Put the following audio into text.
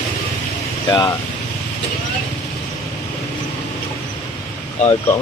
Dạ. Rồi còn.